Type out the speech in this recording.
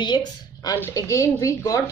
Bx, and again we got